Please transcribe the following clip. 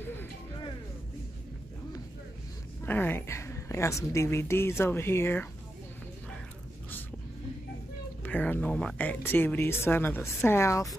All right, I got some DVDs over here. Paranormal Activity, Son of the South.